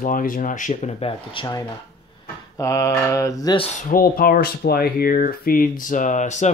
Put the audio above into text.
Long as you're not shipping it back to China. This whole power supply here feeds 7.